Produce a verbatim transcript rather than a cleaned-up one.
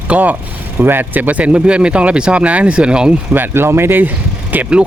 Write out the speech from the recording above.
ก็ VAT เจ็ดเปอร์เซ็นต์เพื่อนๆไม่ต้องรับผิดชอบนะ ในส่วนของ VAT เราไม่ได้เก็บลูก